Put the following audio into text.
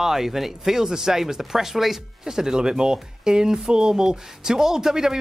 And it feels the same as the press release, just a little bit more informal. To all WWE.